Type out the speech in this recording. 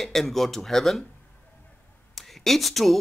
and go to heaven. It's true.